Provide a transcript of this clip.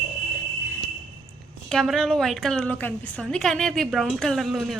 కెమెరాలో వైట్ కలర్లో కనిపిస్తుంది, కానీ అది బ్రౌన్ కలర్లోనే.